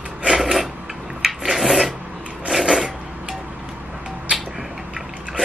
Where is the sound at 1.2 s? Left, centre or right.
Centre.